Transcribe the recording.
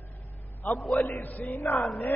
ابو علی سینا نے۔